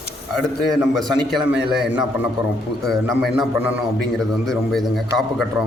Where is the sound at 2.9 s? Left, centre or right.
Centre.